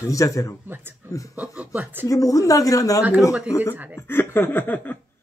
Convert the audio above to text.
이 자세로. 맞아. 맞아. 이게 뭐 혼나긴 하나. 뭐. 나 그런 거 되게 잘해.